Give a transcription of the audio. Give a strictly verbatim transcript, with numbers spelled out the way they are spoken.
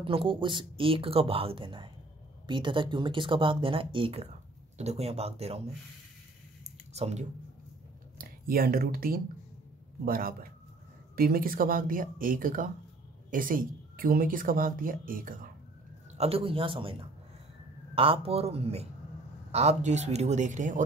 अपनों को उस एक का भाग देना है। P तथा Q में किसका भाग देना है, एक का। तो देखो यहाँ भाग दे रहा हूँ मैं, समझो ये अंडर रूट तीन बराबर P में किसका भाग दिया, एक का, ऐसे ही Q में किसका भाग दिया, एक का। अब देखो यहाँ समझना, आप और मैं, आप जो इस वीडियो को देख रहे हैं और।